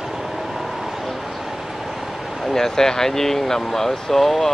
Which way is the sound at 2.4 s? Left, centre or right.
Centre.